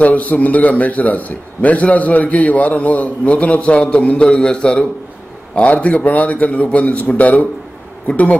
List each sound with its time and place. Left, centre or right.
0.0 s a man's voice: left